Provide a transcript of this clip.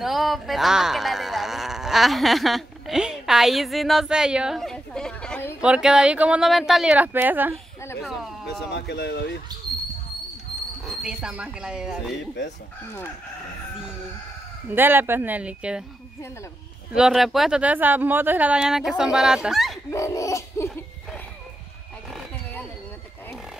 No, pesa más que la de David. Ahí sí no sé yo. Porque David como 90 libras pesa. Pesa más que la de David. Pesa más que la de David. Sí, pesa. No. Sí. Dele pues, Nelly, que los repuestos de esas motos y la Dayana que son baratas. Vení. Aquí te tengo yo, Nelly, no te caes.